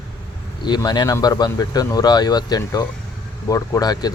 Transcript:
ಈ ಮನೆ ನಂಬರ್ ಬಂದ್ಬಿಟ್ಟು 158. ಬೋರ್ಡ್ ಕೂಡ ಹಾಕಿದ್ದಾರೆ.